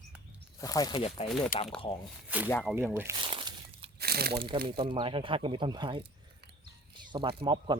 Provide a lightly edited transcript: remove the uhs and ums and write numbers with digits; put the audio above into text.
ค่อยๆขยับไปเรื่อยตามคลองแต่ยากเอาเรื่องเว้ย ข้างบนก็มีต้นไม้ข้างๆก็มีต้นไม้ สะบัดม็อบก่อน